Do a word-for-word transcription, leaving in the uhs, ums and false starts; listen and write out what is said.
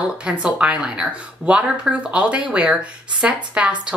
Pencil Eyeliner. Waterproof, all day wear, sets fast to